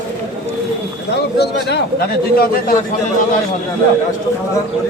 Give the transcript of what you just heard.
যাদের জুতো আছে তারা সামনে না দাঁড়িয়ে ভালো। রাষ্ট্রপ্রধান।